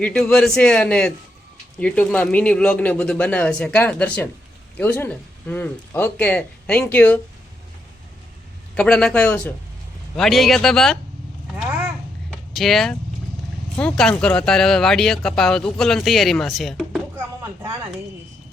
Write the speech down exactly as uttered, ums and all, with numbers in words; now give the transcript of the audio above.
YouTuber છે અને યુટ્યુબમાં મિની બ્લોગ ને બધું બનાવે છે કા દર્શન, એવું છે ને? હમ okay, thank you. કપડાં નાખવા આવ્યો છો? વાડીએ ગયા તા બા? હા. છે શું કામ કરો અત્યારે? હવે વાડીએ કપાવત ઉકલન તૈયારીમાં છે. ધાણા.